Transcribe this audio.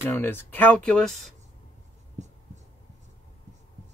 Known as calculus.